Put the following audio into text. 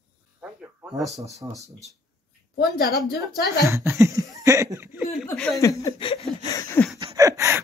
Thank you. हस्, हस्, हस्, हुन्छ। फोन झराप झुरुप छ है भाइ।